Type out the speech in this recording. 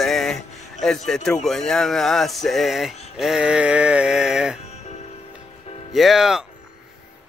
Este truco ya me hace. Yeah.